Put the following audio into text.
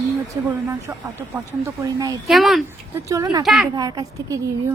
হচ্ছে গরুর মাংস অত পছন্দ করি না। কেমন? তো চলুন আপনাদের ভাইয়ের কাছ থেকে রিভিউ।